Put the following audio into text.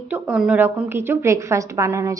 একটু অন্যরকম কিছু ব্রেকফাস্ট বানানো।